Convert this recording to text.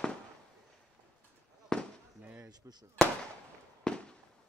Nee, ich bin schon.